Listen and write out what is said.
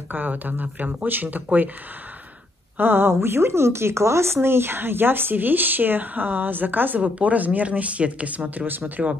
Такая вот она прям очень такой уютненький, классный. Я все вещи заказываю по размерной сетке. Смотрю.